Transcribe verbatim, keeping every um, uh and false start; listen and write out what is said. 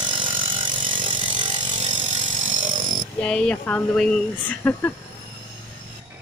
Yay, I found the wings.